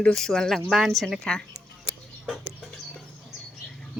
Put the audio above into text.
ดูสวนหลังบ้านฉันนะคะ